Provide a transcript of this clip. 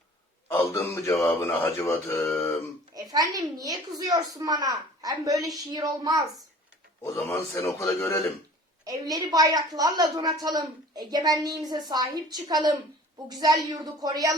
Aldın mı cevabını Hacivat'ım? Efendim, niye kızıyorsun bana? Hem böyle şiir olmaz. O zaman sen oku da görelim. Evleri bayraklarla donatalım. Egemenliğimize sahip çıkalım. Bu güzel yurdu koruyalım.